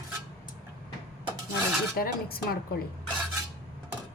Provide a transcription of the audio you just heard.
ನೋಡಿ, ಈ ಥರ ಮಿಕ್ಸ್ ಮಾಡ್ಕೊಳ್ಳಿ.